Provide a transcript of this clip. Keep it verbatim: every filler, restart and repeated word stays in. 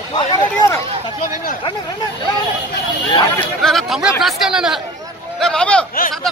తమ్ముడు ప్రెస్. బాబు.